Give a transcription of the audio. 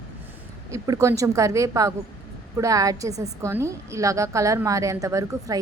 ఇప్పుడు కొంచెం కరివేపాకు కూడా యాడ్ చేసేసుకొని ఇలాగా కలర్ మారేంత వరకు ఫ్రై.